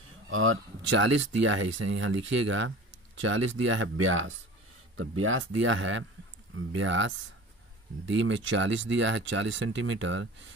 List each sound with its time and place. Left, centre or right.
0.3 s speech: right